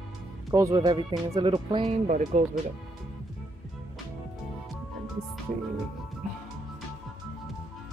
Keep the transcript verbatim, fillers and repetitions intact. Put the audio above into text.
Goes with everything. It's a little plain, but it goes with it. Let me see.